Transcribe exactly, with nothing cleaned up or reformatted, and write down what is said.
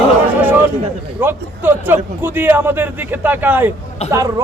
প্রশাসন রক্ত চক্ষু দিয়ে আমাদের দিকে তাকায়, তার।